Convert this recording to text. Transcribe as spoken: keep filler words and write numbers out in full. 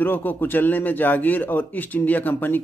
विद्रोह को कुचलने में जागीर और east India company.